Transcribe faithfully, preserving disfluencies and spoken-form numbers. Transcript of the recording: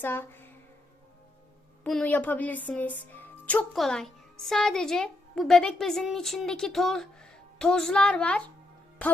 Bunu yapabilirsiniz. Çok kolay. Sadece bu bebek bezinin içindeki to- tozlar var.